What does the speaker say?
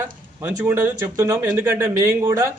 మంచిగా ఉండదు చెప్తున్నాం. ఎందుకంటే మేము కూడా.